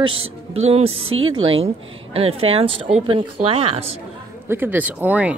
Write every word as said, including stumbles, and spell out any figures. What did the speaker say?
First bloom seedling and advanced open class. Look at this orange.